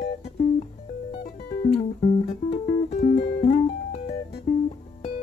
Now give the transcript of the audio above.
(no speech)